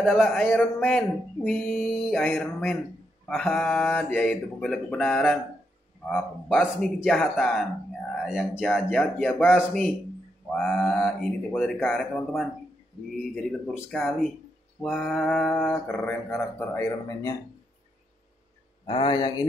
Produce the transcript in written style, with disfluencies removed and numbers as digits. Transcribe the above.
Adalah Iron Man. Wih, Iron Man. Ah, dia itu pembela kebenaran. Ah, pembasmi kejahatan. Ya, yang jahat dia basmi. Wah, ini terbuat dari karet teman-teman. Wih, jadi lentur sekali. Wah, keren karakter Iron Man-nya. Ah, yang ini.